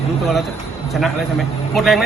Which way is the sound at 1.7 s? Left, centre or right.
Centre.